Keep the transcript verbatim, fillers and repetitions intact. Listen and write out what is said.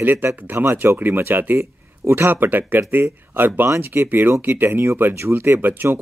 पहले तक धमा चौकड़ी मचाते, उठा पटक करते और बांज के पेड़ों की टहनियों पर झूलते बच्चों।